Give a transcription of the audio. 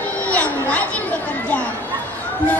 Yang rajin bekerja.